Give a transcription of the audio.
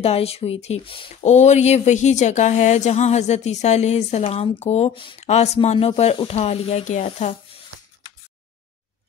पैदाइश हुई थी और ये वही जगह है जहां हज़रत ईसा अलैहिस्सलाम को आसमानों पर उठा लिया गया था।